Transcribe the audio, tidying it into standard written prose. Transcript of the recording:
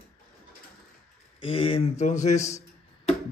Entonces,